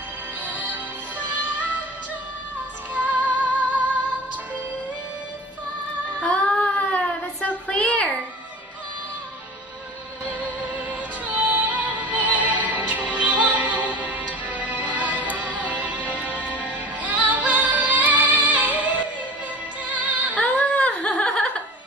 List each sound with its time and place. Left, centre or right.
0.5 s music: centre
2.9 s music: centre
6.2 s child singing: centre
10.4 s music: centre
20.3 s a sound: centre